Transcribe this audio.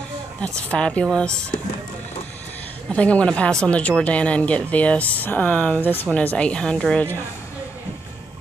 That's fabulous. I think I'm going to pass on the Jordana and get this. This one is $800.